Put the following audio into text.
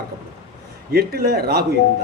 பார்க்கப்படுது. 8ல் ராகு இருந்தால்.